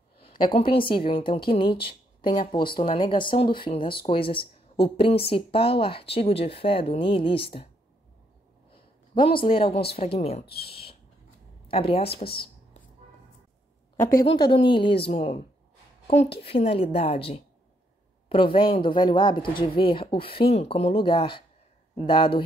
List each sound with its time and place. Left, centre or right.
0.2 s a woman's voice: left
9.1 s a woman's voice: left
10.4 s speech: left
11.7 s a woman's voice: left
14.2 s a woman's voice: left